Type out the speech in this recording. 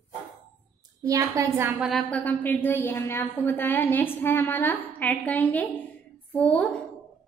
ये आपका एग्जाम्पल आपका कंप्लीट हुआ, ये हमने आपको बताया। नेक्स्ट है हमारा ऐड करेंगे 4।